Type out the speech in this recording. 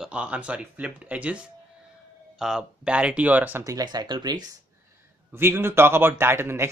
Flipped edges, parity or something like cycle breaks. We're going to talk about that in the next.